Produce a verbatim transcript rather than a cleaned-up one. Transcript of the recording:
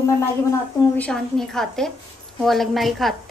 मैं मैगी बनाती हूँ, विशांत नहीं खाते, वो अलग मैगी खाते।